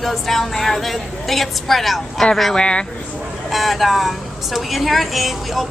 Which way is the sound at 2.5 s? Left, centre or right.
Centre.